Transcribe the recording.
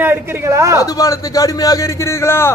இருக்கிறீங்களா? மதுபானத்துக்கு அடிமையாக இருக்கிறீர்களா?